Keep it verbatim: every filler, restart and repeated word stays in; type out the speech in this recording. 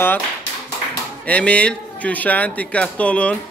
Emil, Gülşən, diqqətli olun.